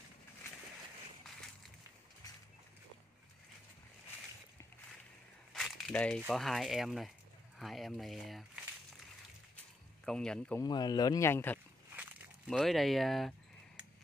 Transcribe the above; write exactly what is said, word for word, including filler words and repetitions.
Đây có hai em này, hai em này công nhận cũng lớn nhanh thật. Mới đây.